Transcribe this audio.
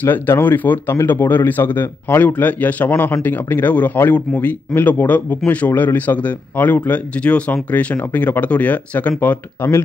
ஜனவரி 4 Tamil டப்போட release ஆகுது. ஹாலிவுட்ல எ ஷவானா hunting அப்படிங்கிற ஒரு Hollywood movie Tamil டப்போட book my ஷோவில் ரிலீஸ் ஆகுது. ஹாலிவுட்ல ஜிஜியோ சாங் கிரியேஷன் அப்படிங்கிற படத்துடைய செகண்ட் பார்ட் தமிழ்.